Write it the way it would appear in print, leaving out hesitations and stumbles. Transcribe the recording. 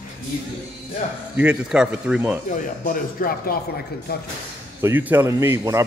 Easy. Yeah. You hit this car for 3 months. Oh yeah, but it was dropped off when I couldn't touch it. So you telling me when I